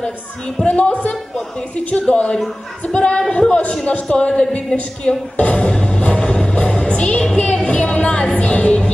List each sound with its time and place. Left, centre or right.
0.7 s a woman's voice: left
4.7 s music: left